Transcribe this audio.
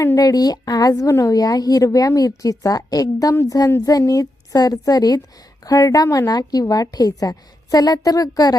मंडळी, आज बनवूया हिरव्या मिरचीचा एकदम झणझणीत चरचरीत खरडा म्हणा किंवा ठेचा. चला तर करा.